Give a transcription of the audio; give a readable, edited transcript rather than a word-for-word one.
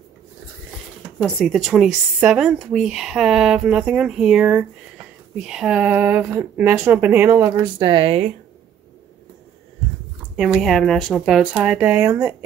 Let's see, the 27th, we have nothing on here. We have National Banana Lovers Day. And we have National Bow Tie Day on the